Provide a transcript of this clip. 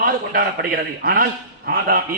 கொண்டாடப்படுகிறது. ஆனால் ஆதா.